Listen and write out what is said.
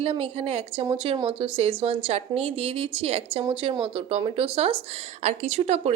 দিলাম এখানে 1 চামচের মতো শেজওয়ান চাটনি, দিয়ে দিচ্ছি 1 চামচের মতো টমেটো সস আর কিছুটা।